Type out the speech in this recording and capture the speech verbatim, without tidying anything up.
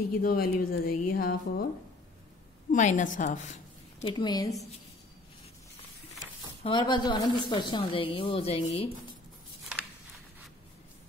की दो वैल्यूज आ जाएगी, हाफ और minus half. It means हमारे पास जो अनंत स्पर्शिकाएं हो जाएगी वो हो जाएंगी।